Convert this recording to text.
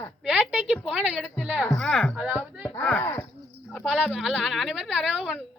வேட்டைக்கு போன இடத்துல அதாவது பல அனைவரும்.